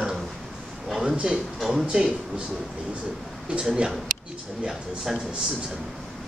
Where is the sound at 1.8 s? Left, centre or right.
Centre.